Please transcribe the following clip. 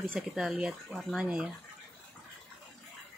Bisa kita lihat warnanya ya.